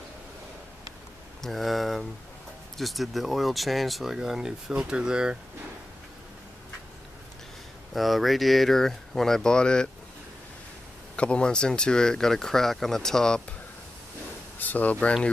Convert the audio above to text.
Just did the oil change, so I got a new filter there. Radiator, when I bought it, a couple months into it, got a crack on the top. So brand new.